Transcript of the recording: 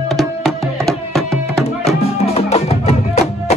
(no speech)